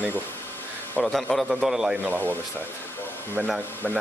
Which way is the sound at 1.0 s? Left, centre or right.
Centre.